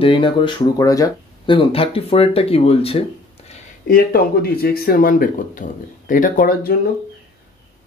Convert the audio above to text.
দেরি না করে শুরু করা যাক। দেখুন 34-এরটা কি বলছে, এই একটা অঙ্ক দিয়েছে, এক্স এর মান বের করতে হবে। তো এটা করার জন্য